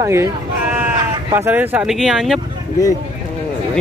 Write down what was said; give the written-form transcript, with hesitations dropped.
Nggih. Pasare sakniki anyep. Nggih.